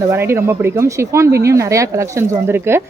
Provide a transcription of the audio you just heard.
இந்த வெரைட்டி ரொம்ப பிடிக்கும். ஷிஃபான் பின்னியும் நிறையா கலெக்ஷன்ஸ் வந்திருக்கு.